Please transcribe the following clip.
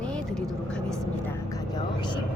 드리도록 하겠습니다. 가격.